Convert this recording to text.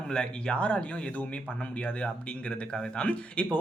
நம்மள யாராலயும் எதுவுமே பண்ண முடியாது அப்படிங்கிறதுக்காக தான் இப்போ.